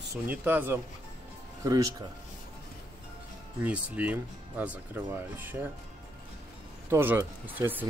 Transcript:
С унитазом. Крышка не слим, а закрывающая. Тоже, естественно,